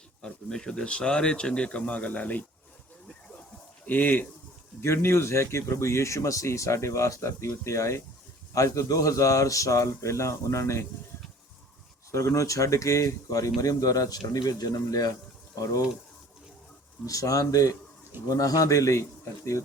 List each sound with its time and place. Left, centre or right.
0.2 s speech: centre
3.8 s speech: left
4.8 s speech: left
12.1 s speech: left
17.1 s speech: left